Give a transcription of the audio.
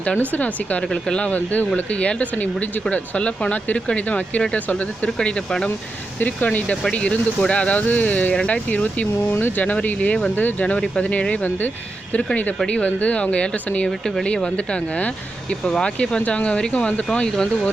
தனுசு ராசிக்காரர்களுக்கெல்லாம் வந்து உங்களுக்கு ஏழரை சனி முடிஞ்சு கூட, சொல்லப்போனால் திருக்கணிதம் அக்யூரேட்டாக சொல்கிறது, திருக்கணித பணம் திருக்கணிதப்படி இருந்து கூட, அதாவது 2023 ஜனவரியிலேயே வந்து ஜனவரி 17 வந்து திருக்கணிதப்படி வந்து அவங்க ஏழரை சனியை விட்டு வெளியே வந்துட்டாங்க. இப்போ வாக்கிய பஞ்சாங்கம் வரைக்கும் வந்துட்டோம். இது வந்து ஒரு